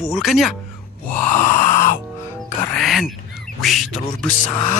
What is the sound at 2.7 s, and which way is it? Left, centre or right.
Speech, centre.